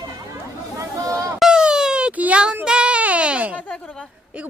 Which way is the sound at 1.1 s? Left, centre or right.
Right.